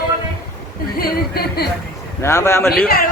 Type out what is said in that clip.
ના ભાઈ, આમાં.